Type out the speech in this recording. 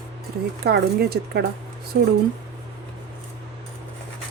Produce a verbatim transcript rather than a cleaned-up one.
तर हे काढून घ्यायचेत कडा सोडवून.